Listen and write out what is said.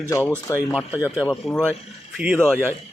যে অবস্থা, এই মাঠটা যাতে আবার পুনরায় ফিরিয়ে দেওয়া যায়।